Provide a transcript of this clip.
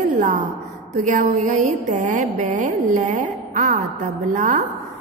ला, तो क्या होगा ये? त ब ल आ, तबला।